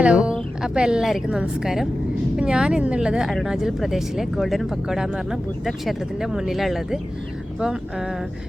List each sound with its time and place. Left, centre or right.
0.0 s a woman's voice: centre